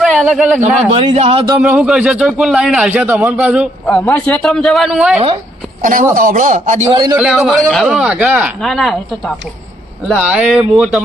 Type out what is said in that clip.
અલગ અલગ ના. તમે બળી જાઓ તો અમને શું કરશે? ચોય કોણ લાઈન હાલશે તમને પાછું? અમારે ક્ષેત્રમાં જવાનું હોય. હં? અને હું સાંભળો, આ દિવાળીનો ટેકો એટલે આમ પડ્યો. આઘા આગા. ના ના, એ તો તાપો. એટલે આ એ હું.